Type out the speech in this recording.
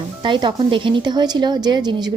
তাই তখন দেখে নিতে হয়েছিল যে জিনিসগুলো।